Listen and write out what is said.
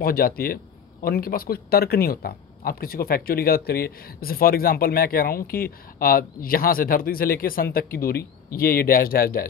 पहुंच जाती है और उनके पास कोई तर्क नहीं होता। आप किसी को फैक्चुअली गलत करिए, जैसे फॉर एग्जांपल मैं कह रहा हूँ कि यहाँ से धरती से लेके सन तक की दूरी ये डैश डैश dash.